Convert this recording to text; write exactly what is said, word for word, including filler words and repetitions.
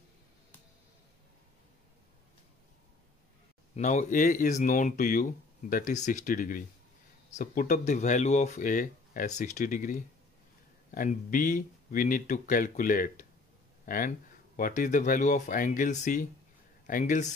Now A is known to you, that is sixty degree. So put up the value of A as sixty degree, and B we need to calculate. And what is the value of angle C? Angle